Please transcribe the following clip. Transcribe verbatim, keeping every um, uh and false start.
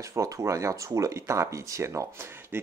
Flow 突然要出了一大笔钱哦，你。